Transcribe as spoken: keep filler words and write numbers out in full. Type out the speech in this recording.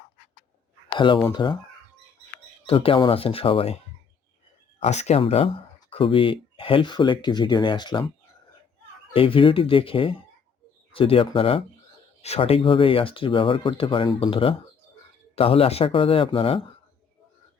Hello বন্ধুরা, তো কেমন আছেন সবাই? আজকে আমরা খুবই হেল্পফুল একটি ভিডিও নিয়ে আসলাম। এই ভিডিওটি দেখে যদি আপনারা সঠিকভাবে এই গাছটির ব্যবহার করতে পারেন বন্ধুরা, তাহলে আশা করা যায় আপনারা।